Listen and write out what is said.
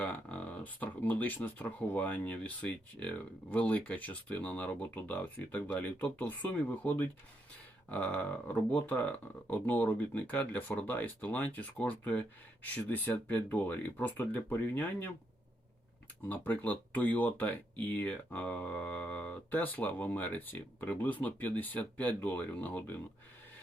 Медичне страхування висить велика частина на роботодавцю і так далі. Тобто в сумі виходить, робота одного робітника для Форда і Stellantis коштує 65 доларів. І просто для порівняння, наприклад, Toyota і Tesla в Америці приблизно 55 доларів на годину.